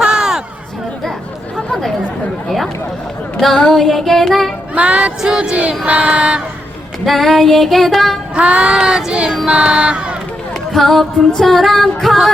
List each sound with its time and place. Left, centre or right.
0.0 s a sound: centre
1.5 s chatter: centre
3.7 s child singing: centre
4.7 s child singing: right
7.0 s music: centre
8.4 s child singing: right
10.7 s music: centre